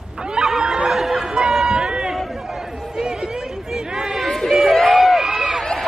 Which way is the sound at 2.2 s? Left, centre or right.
Centre.